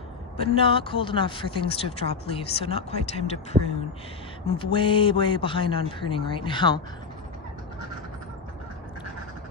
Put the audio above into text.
But not cold enough for things to have dropped leaves, so not quite time to prune. I'm way, way behind on pruning right now.